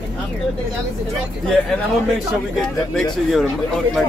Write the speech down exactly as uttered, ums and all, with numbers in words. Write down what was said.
Yeah, and I'm gonna make sure we get that. Make sure you get my.